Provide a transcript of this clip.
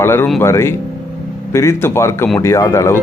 வளரும் வரை பிரித்து பார்க்க முடியாத அளவு.